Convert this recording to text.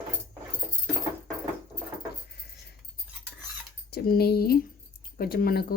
కొంచెం నెయ్యి, కొంచెం మనకు.